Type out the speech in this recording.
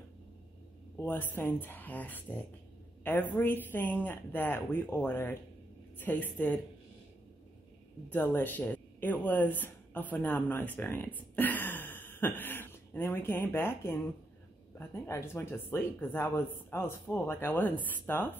Was fantastic. Everything that we ordered tasted delicious. It was a phenomenal experience. And then we came back and I think I just went to sleep because I was full. Like I wasn't stuffed.